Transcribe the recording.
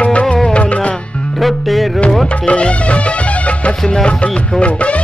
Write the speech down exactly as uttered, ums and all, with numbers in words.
ना, रोते रोते हंसना सीखो।